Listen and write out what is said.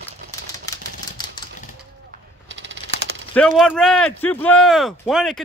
Still one red, two blue, one.